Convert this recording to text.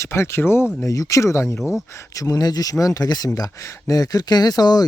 18kg, 네, 6kg 단위로 주문해 주시면 되겠습니다. 네, 그렇게 해서.